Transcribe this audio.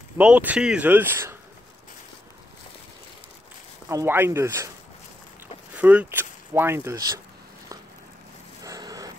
Maltesers and winders. Fruit winders.